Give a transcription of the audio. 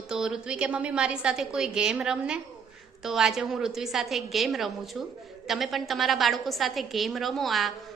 તો ઋત્વી કે મમ્મી, મારી સાથે કોઈ ગેમ રમને. તો આજે હું ઋત્વી સાથે એક ગેમ રમું છું. તમે પણ તમારા બાળકો સાથે ગેમ રમો આ.